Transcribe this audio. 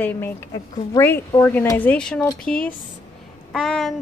They make a great organizational piece, and